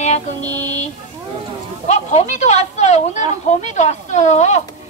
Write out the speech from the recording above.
야궁이. 범이도 왔어요. 오늘은 범이도 왔어요.